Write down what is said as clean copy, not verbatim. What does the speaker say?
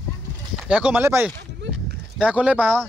Ya ko ma le pai. Ya ko le pa.